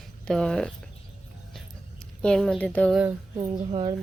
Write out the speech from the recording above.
তো এর মধ্যে তো ঘর।